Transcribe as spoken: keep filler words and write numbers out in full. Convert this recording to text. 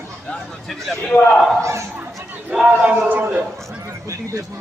Jeeva.